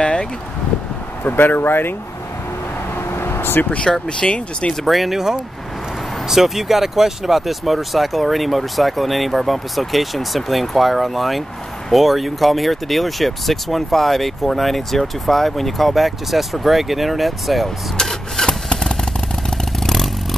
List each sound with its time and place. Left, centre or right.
0.0 s a sound: left
1.2 s speech: left
3.6 s speech: left
4.2 s speech: left
4.8 s speech: centre
5.1 s speech: centre
18.0 s rub: centre
18.7 s vehicle: left